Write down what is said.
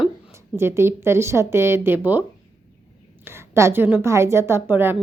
যেতে ইফতারির সাথে দেব, তার জন্য ভাইজা তারপরে আমি।